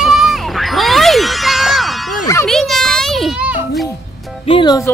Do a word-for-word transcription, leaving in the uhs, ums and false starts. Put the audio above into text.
เฮ้ย นี่ไง นี่เหรอ